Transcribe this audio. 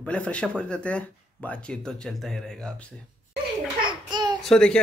पहले fresh up हो जाते हैं, बातचीत तो चलता ही रहेगा आपसे। सो देखिए।